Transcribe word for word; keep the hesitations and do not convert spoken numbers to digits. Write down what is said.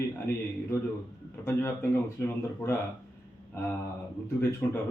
అని ఈరోజు ప్రపంచవ్యాప్తంగా ముస్లింలందరూ కూడా ఆ, గుర్తుకు తెచ్చుకుంటారు.